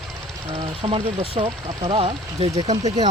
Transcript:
সম্মানিত দর্শক, আপনারা যে যেখান থেকে।